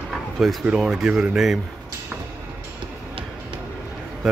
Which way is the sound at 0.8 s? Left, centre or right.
Centre.